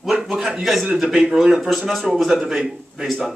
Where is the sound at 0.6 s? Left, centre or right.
Centre.